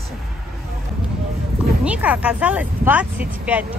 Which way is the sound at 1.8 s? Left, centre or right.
Centre.